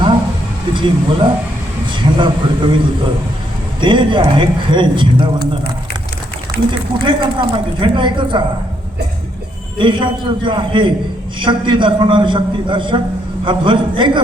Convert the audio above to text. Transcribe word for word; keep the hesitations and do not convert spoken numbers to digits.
तिथली मुलं झेंडा फडकवीत होतं. ते जे आहे खरे झेंडावंदन आहे. तुम्ही ते कुठे करता माहिती? झेंडा एकच आहे. देशाचं जे आहे शक्ती दाखवणारे शक्ती दर्शक हा ध्वज एकच.